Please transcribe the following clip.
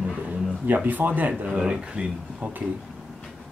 The owner. Yeah, before that, the very clean. Okay.